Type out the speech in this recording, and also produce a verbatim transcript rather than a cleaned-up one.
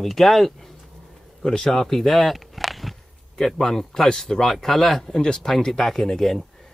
We go. Got a Sharpie there. Get one close to the right colour and just paint it back in again.